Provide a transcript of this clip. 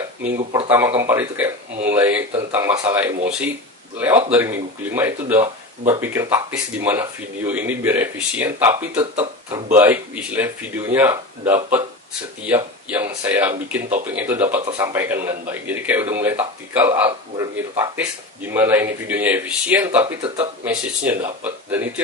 Minggu pertama keempat itu kayak mulai tentang masalah emosi. Lewat dari minggu kelima itu udah berpikir taktis gimana video ini biar efisien tapi tetap terbaik, istilahnya videonya dapat setiap yang saya bikin topik itu dapat tersampaikan dengan baik. Jadi kayak udah mulai taktikal, berpikir taktis gimana ini videonya efisien tapi tetap message-nya dapat. Dan itu.